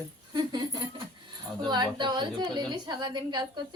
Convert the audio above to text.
বর্দা বলছে লিলি সারাদিন কাজ করছে।